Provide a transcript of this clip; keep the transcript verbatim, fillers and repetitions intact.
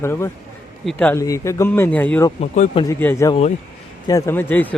બરાબર? ઇટાલી કે ગમે ત્યાં યુરોપમાં કોઈ પણ જગ્યાએ જવું હોય ત્યાં તમે જઈ શકો.